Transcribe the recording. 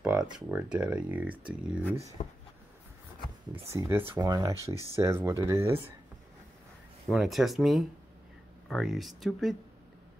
Spots where data used to use. You can see this one actually says what it is. You want to test me? Are you stupid?